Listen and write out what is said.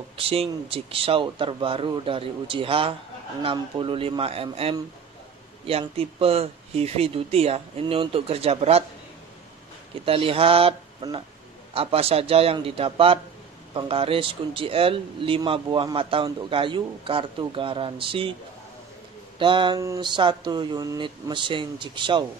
Unboxing jigsaw terbaru dari Uchiha 65 mm yang tipe heavy duty ya. Ini untuk kerja berat. Kita lihat apa saja yang didapat. Penggaris kunci L, 5 buah mata untuk kayu, kartu garansi, dan satu unit mesin jigsaw.